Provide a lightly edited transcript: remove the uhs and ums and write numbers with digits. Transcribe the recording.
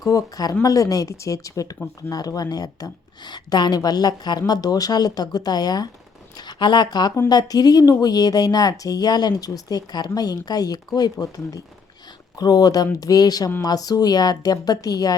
ఎక్కువ కర్మలు అనేది చేర్చిపెట్టుకుంటున్నారు అని అర్థం. దానివల్ల కర్మ దోషాలు తగ్గుతాయా? అలా కాకుండా తిరిగి నువ్వు ఏదైనా చెయ్యాలని చూస్తే కర్మ ఇంకా ఎక్కువైపోతుంది. క్రోధం, ద్వేషం, అసూయ దెబ్బతీయాలి.